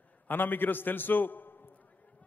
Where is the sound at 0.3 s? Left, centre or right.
Left.